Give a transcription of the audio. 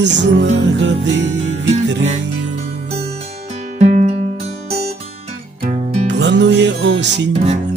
Злагоди вітрів. Планує осінь.